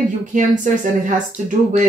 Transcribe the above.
You Cancers, and it has to do with